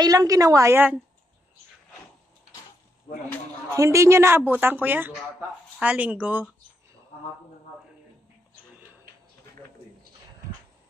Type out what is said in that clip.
Ilang ginawa yan? Hindi nyo naabutan, kuya? Ah, linggo.